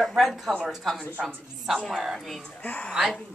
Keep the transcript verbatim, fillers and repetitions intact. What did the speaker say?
Red color is coming from somewhere. I mean, I.